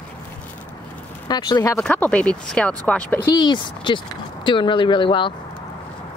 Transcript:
I actually have a couple baby scallop squash, but he's just doing really, really well.